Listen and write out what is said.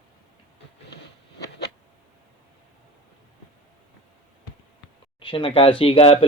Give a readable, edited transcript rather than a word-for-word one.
దక్షిణ కాశీగా.